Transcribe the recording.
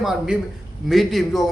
Ma myit tim jaw.